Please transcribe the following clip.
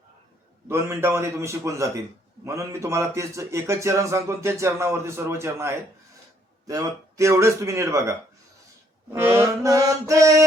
2 मिनिटामध्ये तुम्ही शिकून जातील. म्हणून मी तुम्हाला तेच एकच चरण सांगतो आणि त्याच चरणावरती सर्व चरण आहेत, त्यामुळे तेवढेच तुम्ही नीट बघा. अनंते.